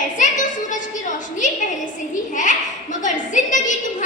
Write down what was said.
वैसे तो सूरज की रोशनी पहले से ही है, मगर जिंदगी तुम्हारी।